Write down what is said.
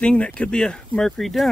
Thing that could be a mercury dome.